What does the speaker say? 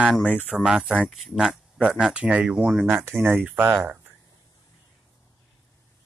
Me from, I think, about 1981 to 1985.